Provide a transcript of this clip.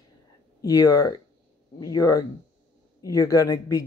You're going to be